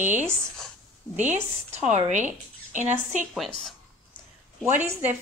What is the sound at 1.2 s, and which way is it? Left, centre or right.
Speech, right.